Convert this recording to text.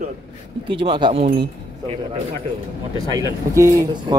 Iki cuma gak muni. Mode silent. Iki.